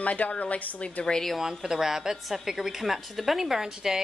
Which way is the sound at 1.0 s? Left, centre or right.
Centre.